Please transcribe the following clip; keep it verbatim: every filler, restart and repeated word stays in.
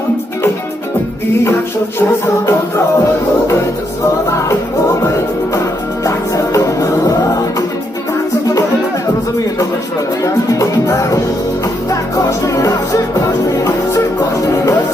І якщо чесно, контроль губити слова, губити, так це помилок. Так це помилок. Розумієте, про що я, так? Так кожний раз, кожний раз, кожний раз.